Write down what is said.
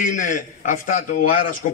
Είναι αυτά το αέρας.